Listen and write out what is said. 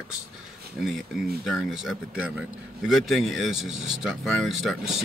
During this epidemic. The good thing is finally starting to see.